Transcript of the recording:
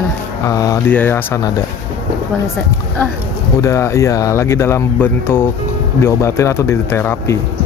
Di yayasan ada. Boleh saya? Udah, iya, lagi dalam bentuk diobatin atau di terapi.